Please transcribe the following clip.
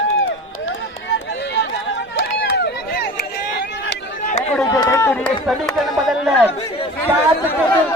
Thank you DJ, thank you DJ. समीकरण बदललं. 7 चेंडू.